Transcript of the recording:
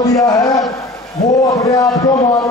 दिया है वो अपने आप को मान।